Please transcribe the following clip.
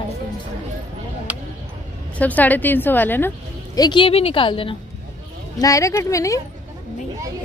सब 350 वाले ना। एक ये भी निकाल देना, नायरा कट में नहीं।